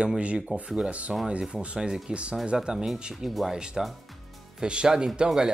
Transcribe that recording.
Termos de configurações e funções aqui são exatamente iguais, tá? Fechado então, galera?